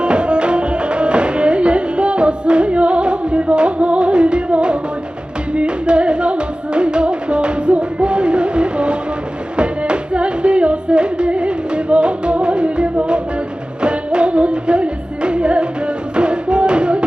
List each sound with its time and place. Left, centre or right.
0.0 s music: right